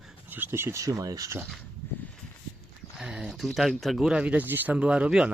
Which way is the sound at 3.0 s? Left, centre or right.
Centre.